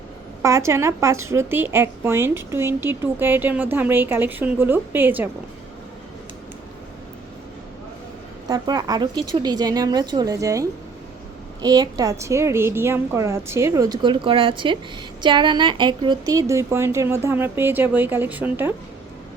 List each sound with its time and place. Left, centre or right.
0.4 s a woman's voice: centre
8.4 s a woman's voice: centre